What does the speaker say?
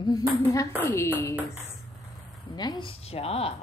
Nice. Nice job.